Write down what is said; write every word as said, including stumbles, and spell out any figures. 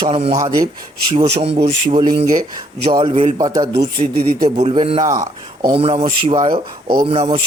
মহাদেব শিবশম্ভুর শিবলিঙ্গে জল, বেলপাতা, দুধ সিদ্ধি দিতে ভুলবেন না। ওম নম শিবায়, ওম নম।